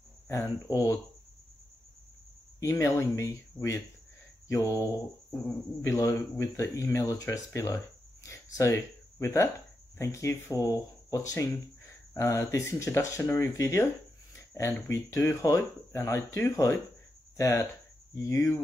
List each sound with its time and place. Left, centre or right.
0.7 s speech: left
2.6 s speech: left
4.5 s speech: left